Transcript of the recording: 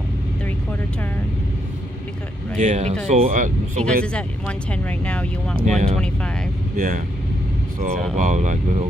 Three-quarter turn. Because, right? Yeah. Because, So because it's at 110 right now. You want 125. Yeah. So about like little.